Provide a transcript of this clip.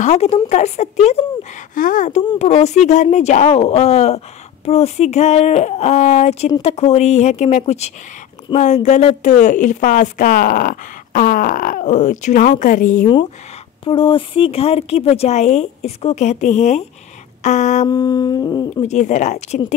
कि तुम कर सकती हो, तुम, हाँ, तुम पड़ोसी घर में जाओ। पड़ोसी घर, चिंतक हो रही है कि मैं कुछ गलत अल्फाज का चुनाव कर रही हूँ। पड़ोसी घर की बजाय इसको कहते हैं, मुझे ज़रा चिंतित।